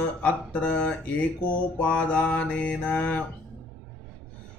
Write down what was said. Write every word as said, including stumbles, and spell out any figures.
ಅತ್ರ ಏಕೋಪಾದಾನೇನ.